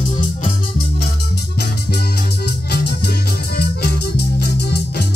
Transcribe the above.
Así nomás.